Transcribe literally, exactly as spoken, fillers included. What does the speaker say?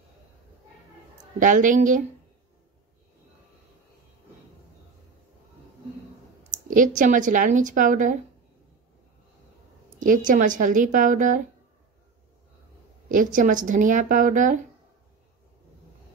डाल देंगे। एक चम्मच लाल मिर्च पाउडर, एक चम्मच हल्दी पाउडर, एक चम्मच धनिया पाउडर।